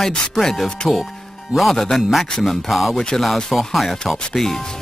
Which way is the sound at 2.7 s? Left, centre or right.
Centre.